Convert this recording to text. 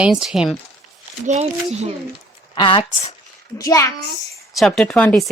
Against him. Against him. Acts Jacks chapter 26.